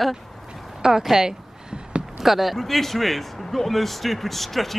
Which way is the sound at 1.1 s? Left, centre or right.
Centre.